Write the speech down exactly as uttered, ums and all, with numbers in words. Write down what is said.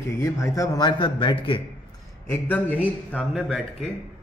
ये भाई साहब हमारे साथ बैठ के, एकदम यहीं सामने बैठ के।